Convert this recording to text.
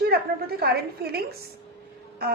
আপনার প্রতি current feelings.